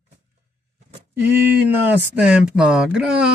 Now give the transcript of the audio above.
I następna gra.